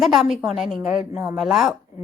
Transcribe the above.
இந்த டம்மி கோனை நீங்கள் நார்மலாக